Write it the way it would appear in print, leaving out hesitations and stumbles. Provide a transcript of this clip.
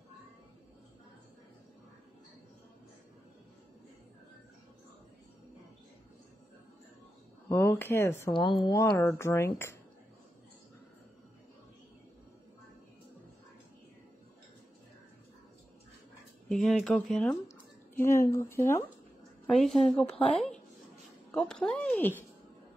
Okay, it's a long water drink. You gonna go get him? You gonna go get him? Are you gonna go play? Go play.